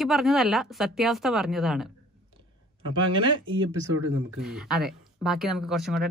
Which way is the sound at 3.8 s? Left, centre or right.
Right.